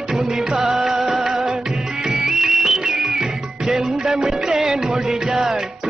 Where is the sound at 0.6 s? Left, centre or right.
Centre.